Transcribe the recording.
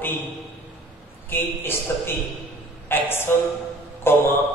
P की स्थिति x1,